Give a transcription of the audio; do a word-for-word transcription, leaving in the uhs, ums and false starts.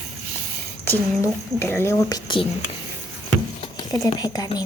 จินวุกแต่เราเรียกว่าพี่จิน ก็จะแพ้การ์ดนี้